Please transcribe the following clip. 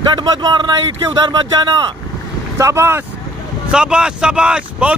Cut मत मारना, ईट के उधर मत जाना। शाबाश शाबाश शाबाश, बहुत।